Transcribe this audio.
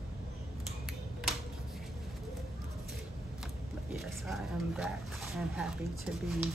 But yes, I am back and happy to be.